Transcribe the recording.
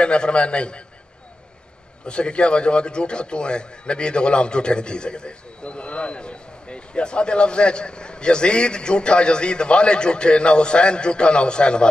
فرمایا نہیں۔ اس آکھیا کیا وجہ؟ کہ جھوٹا توں ہے، نبی دے غلام جھوٹے نہیں تھی سڳدے۔ یا سادے لفظیں اچ، یزید جھوٹا، یزید والے جھوٹے، نہ حسین جھوٹا، نہ حسین والے۔